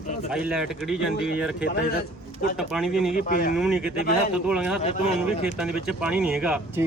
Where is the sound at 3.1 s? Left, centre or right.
Left.